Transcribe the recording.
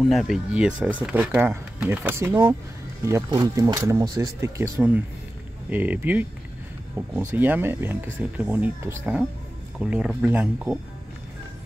Una belleza, esta troca me fascinó. Y ya por último tenemos este que es un Buick, o como se llame. Vean qué bonito está, color blanco.